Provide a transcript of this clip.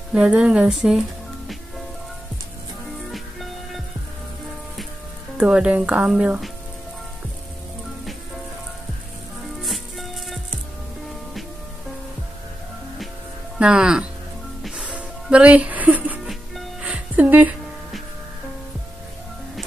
Kelihatan gak sih? Tuh ada yang keambil. Nah, perih. Sedih.